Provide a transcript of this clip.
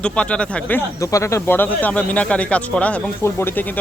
দোপাট্টাটা থাকবে, দোপাট্টাটার বর্ডারটাতে আমরা মিনাকারি কাজ করা এবং ফুল বডিতে কিন্তু।